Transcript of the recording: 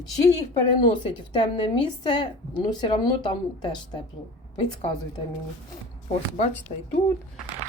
Чи їх переносить в темне місце, ну все одно там теж тепло. Підказуйте мені. Ось, бачите, і тут.